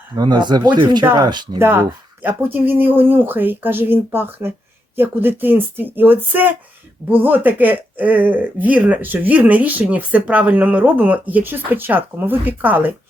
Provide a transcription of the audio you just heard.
Ну, у нас завжди потім, вчорашній був. А потім він його нюхає і каже, він пахне, як у дитинстві. І оце було таке вірне, що вірне рішення, все правильно ми робимо. І якщо спочатку ми випікали